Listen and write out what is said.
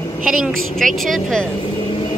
Heading straight to the pub.